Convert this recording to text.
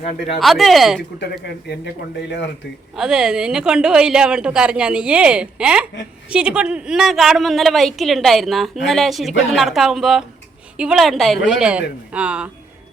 അതെ. എന്നെ കൊണ്ടയില്ല പറഞ്ഞിട്ട്. അതെ, നിന്നെ കൊണ്ടുപോയില്ല പറഞ്ഞിട്ട് കരഞ്ഞാ നീയേ. ഷിജിക്കുട്ടനെ കാണുമ്പോ ഇന്നലെ ബൈക്കിലുണ്ടായിരുന്ന? ഇന്നലെ ഷിജിക്കുട്ടൻ നടക്കാവുമ്പോ ഇവളെ ഉണ്ടായിരുന്നു അല്ലേ? ആ.